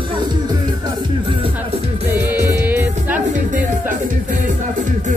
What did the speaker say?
Sac bizé, sac bizé, sac bizé.